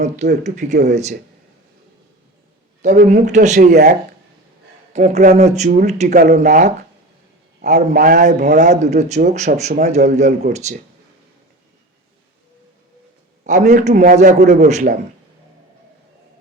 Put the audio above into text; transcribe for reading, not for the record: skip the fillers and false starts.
একটু ফিকে হয়েছে। তবে মুখটা সেই এক, কোঁকড়ানো চুল, টিকালো নাক আর মায়ায় ভরা দুটো চোখ সবসময় জ্বলজ্বল করছে। আমি একটু মজা করে বসলাম।